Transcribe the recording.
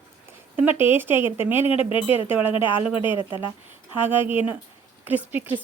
ತುಂಬ ಟೇಸ್ಟಿಯಾಗಿರುತ್ತೆ. ಮೇಲುಗಡೆ ಬ್ರೆಡ್ ಇರುತ್ತೆ, ಒಳಗಡೆ ಆಲೂಗಡ್ಡೆ ಇರುತ್ತಲ್ಲ, ಹಾಗಾಗಿ ಏನು ಕ್ರಿಸ್ಪಿ.